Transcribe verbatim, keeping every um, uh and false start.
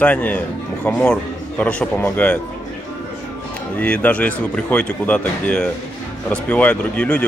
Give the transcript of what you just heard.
Мухомор хорошо помогает. И даже если вы приходите куда-то, где распевают другие люди,